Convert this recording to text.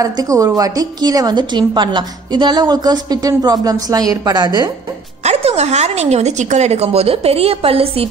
வாரத்துக்கு ஒரு வாட்டி கீழே வந்து ட்ரிம் பண்ணலாம். இதனால உங்களுக்கு ஸ்பிட்டன் ப்ராப்ளம்ஸ்லாம் ஏற்படாது. அடுத்து உங்கள் ஹேரை நீங்கள் வந்து சிக்கல் எடுக்கும்போது பெரிய பல்லு.